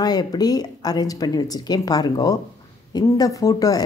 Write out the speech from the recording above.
நான் எப்படி அரேஞ்ச் பண்ணி வச்சுருக்கேன் பாருங்கோ. இந்த ஃபோட்டோ.